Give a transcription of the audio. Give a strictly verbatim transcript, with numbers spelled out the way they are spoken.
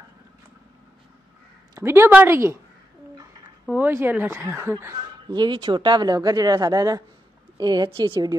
Video बन रही है। ओ चलो, ये भी छोटा व्लॉगर जेह्ड़ा साढ़ा ना, ये अच्छी अच्छी वीडियो।